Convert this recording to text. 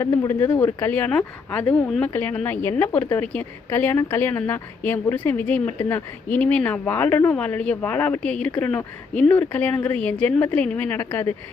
நடந்து முடிஞ்சது ஒரு கல்யாணம், அதுவும் உண்மை கல்யாணம் தான். என்னை பொறுத்த வரைக்கும் கல்யாணம் கல்யாணம் தான். என் புருஷன் விஜய் மட்டும்தான். இனிமேல் நான் வாழ்கிறனோ வாழலையோ, வாழாவட்டியாக இருக்கிறனோ, இன்னொரு கல்யாணங்கிறது என் ஜென்மத்தில் இனிமேல் நடக்காது.